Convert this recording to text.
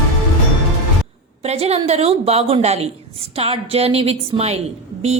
ప్రజలందరూ బాగుండాలి. Start journey with smile. Be.